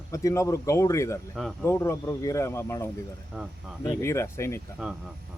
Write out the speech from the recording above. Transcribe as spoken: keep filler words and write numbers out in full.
ಮತ್ತೆ ಇನ್ನೊಬ್ರು ಗೌಡ್ರು ಇದಾರೆ. ಹಾ, ಗೌಡ್ರು ಒಬ್ರು ವೀರ ಮ- ಮರಣ ಹೊಂದಿದ್ದಾರೆ. ಹಾ ಹಾ ಅಂದ್ರೆ ವೀರ ಸೈನಿಕ. ಹಾ ಹಾ ಹಾ.